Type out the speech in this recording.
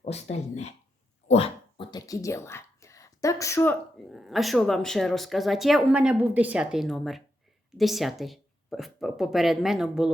Остальне. О, отакі діла. Так що, а що вам ще розказати? У мене був 10-й номер. 10-й. Поперед мене було.